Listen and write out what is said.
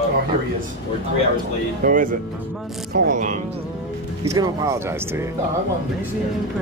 Oh, here he is. We're 3 hours late. Who is it? Call him. He's going to apologize to you. No, I want him to be scared.